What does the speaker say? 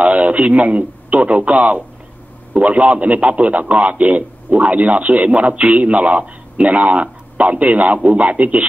Phi mong tôi trâu cao 我老的那把不到高嘅，我还你那水莫他追那了，那ตอนเต้นะกูบาดที่。